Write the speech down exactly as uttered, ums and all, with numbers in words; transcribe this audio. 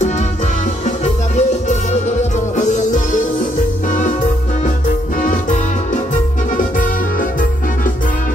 Y también un saludo cordial para la familia López.